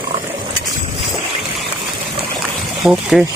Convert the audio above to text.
Oke.